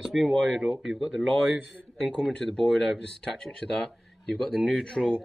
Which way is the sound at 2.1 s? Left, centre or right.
Left.